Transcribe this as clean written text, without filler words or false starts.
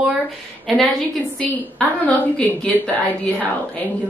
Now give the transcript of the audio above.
And as you can see, I don't know if you can get the idea how angular.